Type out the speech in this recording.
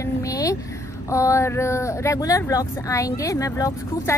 में और regular vlogs आएंगे। मैं व्लॉग्स खूब सारे।